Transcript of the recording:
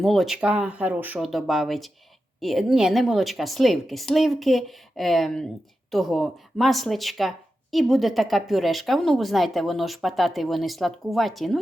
Молочка хорошого добавить. І, ні, не молочка, сливки, того масличка. І буде така пюрешка. Ну, ви знаєте, воно ж патати, вони сладкуваті. Ну,